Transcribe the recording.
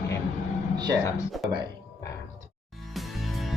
And share. Bye bye.